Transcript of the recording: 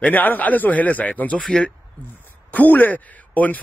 Wenn ihr alle so helle seid und so viel coole und